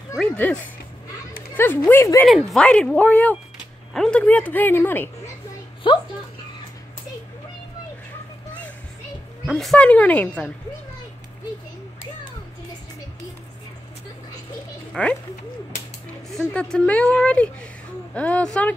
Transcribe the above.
Read this. It says we've been invited, Wario. I don't think we have to pay any money. So, I'm signing our names then. Alright. Sent that to mail already? Sonic.